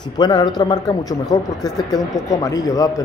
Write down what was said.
Si pueden agarrar otra marca mucho mejor, porque este queda un poco amarillo, ¿verdad? Pero